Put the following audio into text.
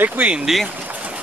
E quindi?